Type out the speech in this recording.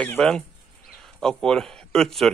Akkor ötször.